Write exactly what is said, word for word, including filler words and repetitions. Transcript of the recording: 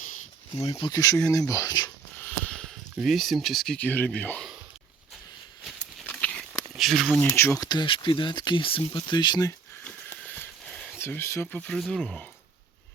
Ну і поки що я не бачу. Вісім чи скільки грибів. Червонячок теж піде такий симпатичний. Це все попри дорогу.